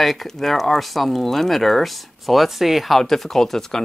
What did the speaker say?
Like there are some limiters. So let's see how difficult it's going